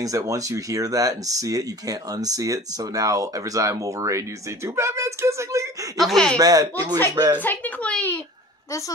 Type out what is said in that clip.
That once you hear that and see it, you can't unsee it. So now every time Wolverine, you see two Batmans kissing, even when he's mad. Well, even when he's mad. Technically, this